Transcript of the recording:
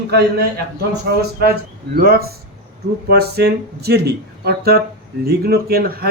কাজ নয়, একদম সহজ কাজ। লক্স 2% জেলি, অর্থাৎ লিগনোকেন।